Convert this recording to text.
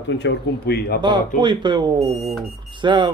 Atunci oricum pui aparatul. Da, pui pe o sea.